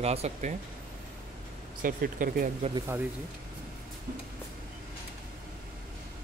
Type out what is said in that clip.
लगा सकते हैं। सर फिट करके एक बार दिखा दीजिए।